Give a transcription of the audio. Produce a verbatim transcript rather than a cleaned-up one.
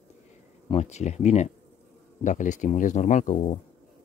Mătcile. Bine, dacă le stimulez, normal că o